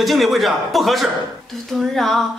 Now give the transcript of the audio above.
经理位置不合适。董事长。